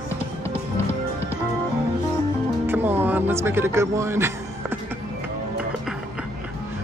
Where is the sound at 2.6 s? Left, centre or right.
Centre.